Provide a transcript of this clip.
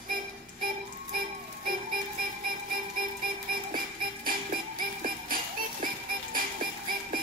(no speech)